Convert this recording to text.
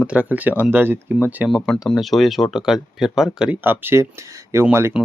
રાખેલ છે, અંદાજિત કિંમત છે, એમાં પણ તમને 100% ફેરફાર કરી આપશે એવું માલિકનું.